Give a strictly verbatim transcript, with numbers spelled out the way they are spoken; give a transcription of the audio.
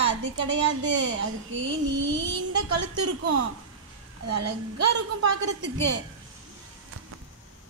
அது கிடையாது. அதுக்கு நீண்ட கழுத்து இருக்கும். அது அழகா இருக்கும் பார்க்கறதுக்கு.